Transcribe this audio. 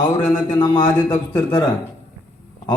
ಅವ್ರು ಏನೈತಿ ನಮ್ಮ ಹಾದಿ ತಪ್ಪಿಸ್ತಿರ್ತಾರ.